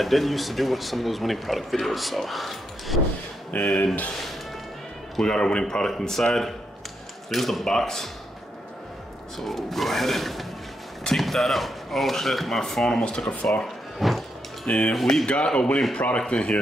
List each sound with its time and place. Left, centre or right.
0.0 s speech: centre
3.5 s speech: left
5.2 s speech: centre
9.4 s speech: centre
13.9 s music: centre
14.7 s speech: left
15.0 s speech: centre
15.2 s speech: left